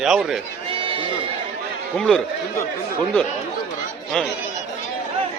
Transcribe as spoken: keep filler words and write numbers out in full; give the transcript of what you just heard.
ಯಾವ್ರಿ? ಕುಂಬ್ಳೂರು, ಕುಂದೂರು. ಹಾಂ.